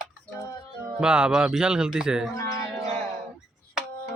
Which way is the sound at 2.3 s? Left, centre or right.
Left.